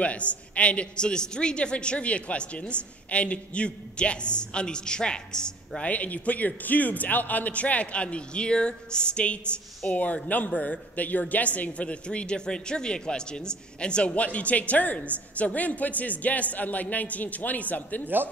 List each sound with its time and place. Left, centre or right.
0.0 s a woman's voice: left
5.8 s speech: left
18.0 s a man's voice: right